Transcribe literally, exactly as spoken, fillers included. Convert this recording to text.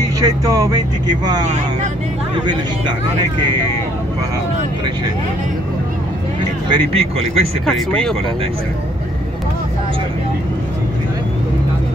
centoventi che va in velocità, non è che va trecento. Per i piccoli, questo è per i Cazzo, ma io ho paura. piccoli a destra.